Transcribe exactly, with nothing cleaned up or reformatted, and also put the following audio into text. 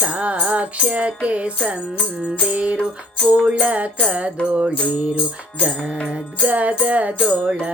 ತಾಕ್ಷ್ಯಕ್ಕೆ ಸಂದಿರು ಪುಳಕದೊಳಿರು ಗದ್ಗದದೊಳ.